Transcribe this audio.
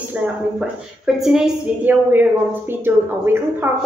For today's video, we are going to be doing a weekly.